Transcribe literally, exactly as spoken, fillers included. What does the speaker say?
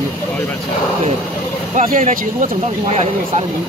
哦，一百七。对，不，这一百七，如果正常的情况下，就是三十斤。